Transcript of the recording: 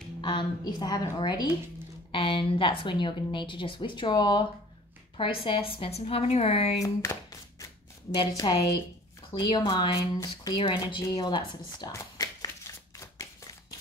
If they haven't already. And that's when you're going to need to just withdraw, process, spend some time on your own, meditate, clear your mind, clear your energy, all that sort of stuff.